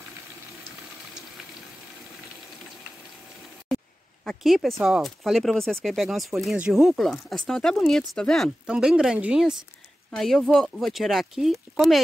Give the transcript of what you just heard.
Aqui, pessoal, falei pra vocês que eu ia pegar umas folhinhas de rúcula. Elas estão até bonitas, tá vendo? Estão bem grandinhas. Aí eu vou tirar aqui. Como é